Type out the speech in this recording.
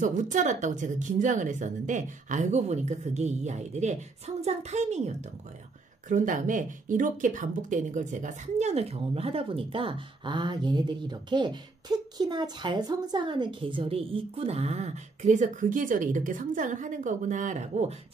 웃자랐다고 제가 긴장을 했었는데 알고 보니까 그게 이 아이들의 성장 타이밍이었던 거예요. 그런 다음에 이렇게 반복되는 걸 제가 3년을 경험을 하다 보니까 아, 얘네들이 이렇게 특히나 잘 성장하는 계절이 있구나. 그래서 그 계절에 이렇게 성장을 하는 거구나 라고.